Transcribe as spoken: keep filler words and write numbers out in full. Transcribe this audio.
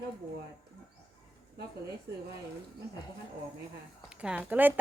เราบวช เราก็เลยซื้อไว้มันมันหาบ่ทันออกไหมคะ ค่ะ ก็เลย